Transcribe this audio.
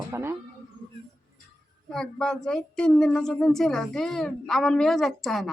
ওখানে? একবার যাই 3 দিন না 4 দিন ছিল, দিয়ে আমার মেয়েও যেতে চায় না।